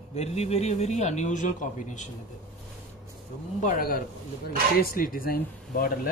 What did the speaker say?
Very very very unusual combination இது. ரொம்ப அழகாக இருக்கும். இந்த பாருங்க, பேஸ்லி டிசைன் பார்டரில்.